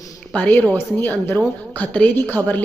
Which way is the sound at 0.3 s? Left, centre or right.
Centre.